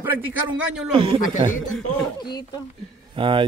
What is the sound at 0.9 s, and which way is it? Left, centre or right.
Speech, right.